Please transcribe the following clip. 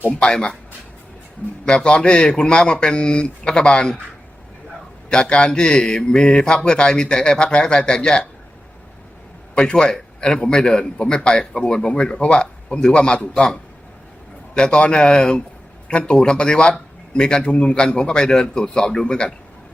ผมไปมา แบบตอนที่คุณมาร์คมาเป็นรัฐบาล จากการที่มีพรรคเพื่อไทยมีแต่พรรคไทยรักไทยแตกแยก ไปช่วยอันนั้นผมไม่เดิน ผมไม่ไปกระบวนผมไม่เพราะว่าผมถือว่ามาถูกต้อง แต่ตอน ท่านตู่ทำปฏิวัติ มีการชุมนุมกัน ผมก็ไปเดินตรวจสอบดูเหมือนกัน